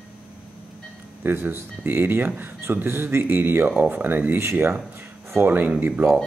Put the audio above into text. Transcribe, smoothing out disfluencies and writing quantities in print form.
This is the area. So this is the area of analgesia following the block.